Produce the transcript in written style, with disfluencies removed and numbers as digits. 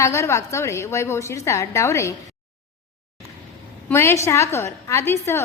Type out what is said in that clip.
Sagar Waghchaure, Vaibhav Shirsat Daware, Mahesh शहाकर आदीसह.